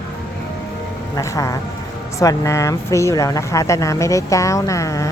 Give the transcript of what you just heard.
นะคะ ส่วนน้ำฟรีอยู่แล้วนะคะ แต่น้ำไม่ได้แก้วนะ